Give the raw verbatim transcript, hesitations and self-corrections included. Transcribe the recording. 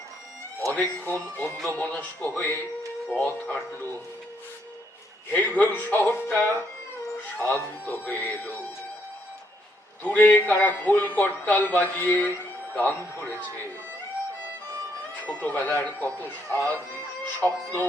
অনেকক্ষণ অন্যমনস্ক হয়ে পথ হাঁটলুম। ঘেউ ঘেউ শহরটা শান্ত হয়ে এলো। দূরে কারা খোল করতাল বাজিয়ে গান ধরেছে। ছোটবেলার কত সাধ স্বপ্ন।